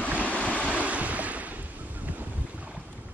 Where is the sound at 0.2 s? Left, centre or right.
Left.